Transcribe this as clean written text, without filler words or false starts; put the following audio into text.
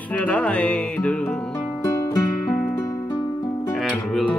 That I do, and will.